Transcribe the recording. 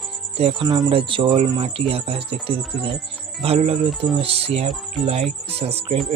তো এখন আমরা জল, মাটি, আকাশ দেখতে দেখতে যাই। ভালো লাগলে তোমার share, like, subscribe.